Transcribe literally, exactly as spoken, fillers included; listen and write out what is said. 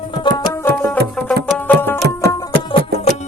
(no speech)